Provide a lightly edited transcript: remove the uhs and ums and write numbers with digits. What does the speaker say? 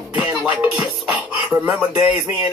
Pen like Kiss. Remember days me and.